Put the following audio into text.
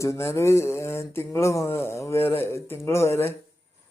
നിലവിൽ തിങ്കൾ വരെ.